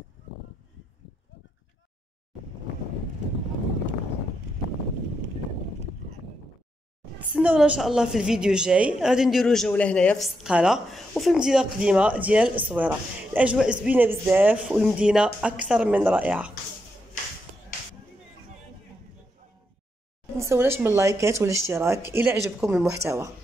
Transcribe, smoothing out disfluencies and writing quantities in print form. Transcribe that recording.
تسناونا ان شاء الله في الفيديو الجاي، غادي نديرو جولة هنايا في السقاله وفي المدينة القديمة ديال الصويره. الأجواء زوينة بزاف والمدينة أكثر من رائعة. ما تنسوناش من اللايكات والاشتراك إلى عجبكم المحتوى.